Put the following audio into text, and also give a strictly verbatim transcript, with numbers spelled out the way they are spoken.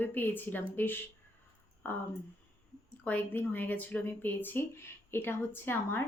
পেয়েছিলাম, বেশ কয়েকদিন হয়ে গেছিলো আমি পেয়েছি। এটা হচ্ছে আমার।